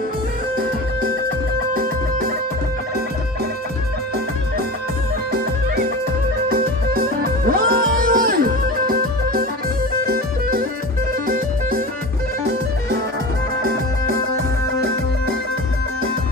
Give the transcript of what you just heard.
Vay vay.